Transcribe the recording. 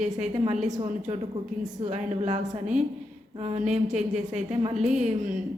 చేసి అయితే మళ్ళీ సోను చోటు cookings and vlogs అని నేమ్ చేంజ్ చేసి అయితే మళ్ళీ.